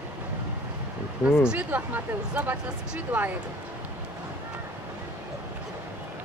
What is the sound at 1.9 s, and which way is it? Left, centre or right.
Speech, right.